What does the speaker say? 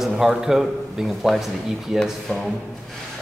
Hardcoat being applied to the EPS foam.